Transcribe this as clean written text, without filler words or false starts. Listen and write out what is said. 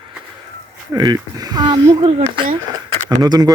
এই মুকুল করছে। নতুন।